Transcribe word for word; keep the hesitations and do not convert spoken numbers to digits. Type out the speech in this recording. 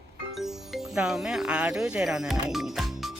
그 다음에 아르제라는 아이입니다.